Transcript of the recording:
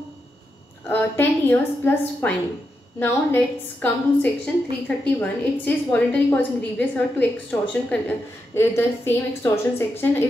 10 years plus fine. Now let's come to section 331. It says voluntary causing grievous hurt to extortion, the same extortion section.